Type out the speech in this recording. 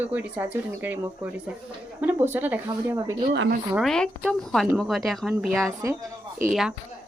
কৰি দিছে, আজিও তেনেকৈ ৰিমুভ কৰি দিছে। মানে বস্তু এটা দেখাম বুলি ভাবিলোঁ, আমাৰ ঘৰৰ একদম সন্মুখতে এখন বিয়া আছে এয়া।